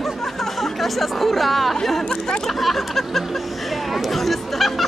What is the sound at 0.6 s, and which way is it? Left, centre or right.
Speech, centre.